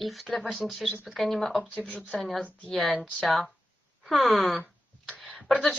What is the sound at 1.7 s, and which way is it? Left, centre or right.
Speech, left.